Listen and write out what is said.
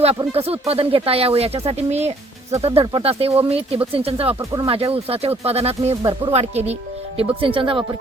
वापरून कसं उत्पादन घेता यावं याच्यासाठी मी सतत धडपडत असते व मी ठिबक सिंचनचा वापर करून माझ्या ऊसाच्या उत्पादनात मी भरपूर वाढ केली. ठिबक सिंचनचा वापर.